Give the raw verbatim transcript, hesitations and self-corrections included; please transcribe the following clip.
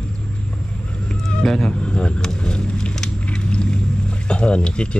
Lên hả? Hên hên hên chứ chưa.